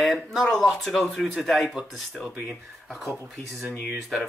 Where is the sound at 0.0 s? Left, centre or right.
Centre.